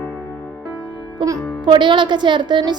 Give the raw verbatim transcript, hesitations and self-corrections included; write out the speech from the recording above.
അപ്പം പൊടികളൊക്കെ ചേർത്തതിന്.